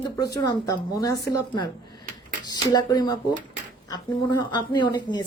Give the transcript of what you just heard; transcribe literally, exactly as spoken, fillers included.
প্রচুর আনতাম, মনে আছিল আপনার? শিলা করিম আপু, আপনি মনে হয় আপনি অনেক নিয়েছেন।